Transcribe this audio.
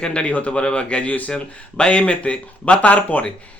Secondary হতে পারে বা গ্র্যাজুয়েশন বা এমএতে বা তারপরে।